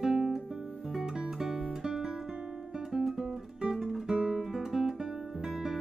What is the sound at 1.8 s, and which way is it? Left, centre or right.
Guitar, centre.